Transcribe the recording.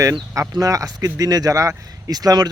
আপনার আজকের দিনে যারা ইসলামের।